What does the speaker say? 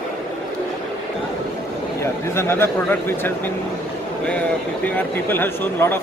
Yeah, this is another product which has been where people have shown a lot of